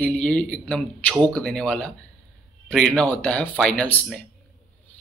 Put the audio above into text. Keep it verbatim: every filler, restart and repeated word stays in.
लिए एकदम झोंक देने वाला प्रेरणा होता है फाइनल्स में।